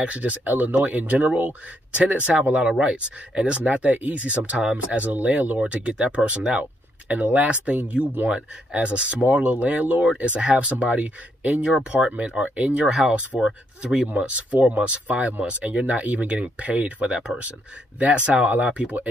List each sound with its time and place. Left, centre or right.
0.0 s speech: right
7.1 s speech: right
10.1 s speech: right
14.1 s speech: right